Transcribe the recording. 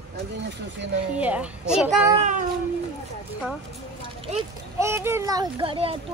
Andun yung susi ng Yeah. Huh?